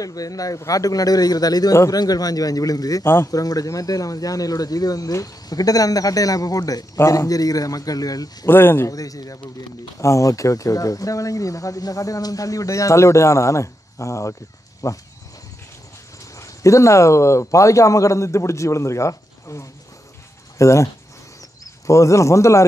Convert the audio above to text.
இந்த காட்டுக்குள் நடுவில் இருக்கிறதால இது வந்து குரங்குகள் வாஞ்சி வாஞ்சி விழுந்து குரங்குடைச்சு மற்ற எல்லாம் வந்து யானைகளோட இது வந்து கிட்டத்தட்ட அந்த கட்டையெல்லாம் இப்போ போட்டு இங்கே இருக்கிற மக்கள்கள் உதவி செய்து அப்படி இப்படி. Okay okay okay. இந்த வழங்கி இந்த கட்டையெல்லாம் தள்ளி விட்ட யானை தானே. ஓகே வா. இது என்ன பாவிக்காம கடந்து இது பிடிச்சி விழுந்திருக்கா? இதுதானே இப்போ இதெல்லாம் பொந்தெல்லாம்.